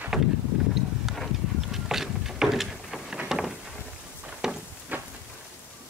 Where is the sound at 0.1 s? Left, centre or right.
Centre.